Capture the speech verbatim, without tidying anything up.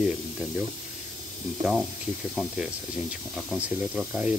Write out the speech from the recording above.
Ele, entendeu? Então, o que que acontece? A gente aconselha a trocar ele.